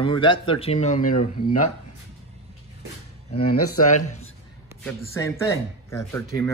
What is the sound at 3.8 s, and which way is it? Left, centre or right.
Speech, left.